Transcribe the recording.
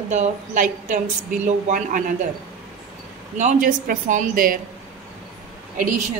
The like terms below one another. Now just perform their addition.